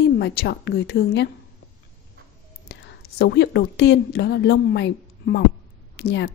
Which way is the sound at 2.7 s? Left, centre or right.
Left.